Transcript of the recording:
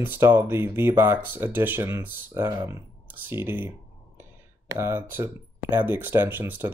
Install the VBox Additions CD to add the extensions to